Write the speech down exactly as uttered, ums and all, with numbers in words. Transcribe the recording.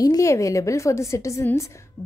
Mainly available for the citizens.